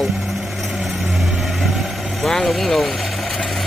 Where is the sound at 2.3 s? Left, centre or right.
Centre.